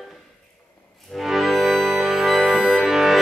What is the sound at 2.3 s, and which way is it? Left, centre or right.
Music, centre.